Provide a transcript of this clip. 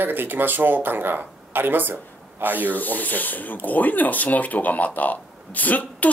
上げていきましょう感がありますよ、ああいうお店って。すごいのよ、その人がまたずっと。